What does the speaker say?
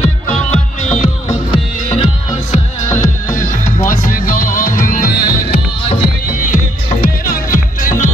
का मन यो तेरा। बस गाँव में आ जाइए तेरा कितना।